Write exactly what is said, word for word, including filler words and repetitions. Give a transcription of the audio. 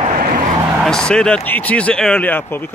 And say that it is an early apple because.